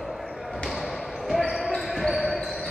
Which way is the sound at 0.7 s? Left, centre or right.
Centre.